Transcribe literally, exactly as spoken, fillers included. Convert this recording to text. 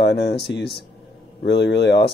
Dinos. He's really, really awesome.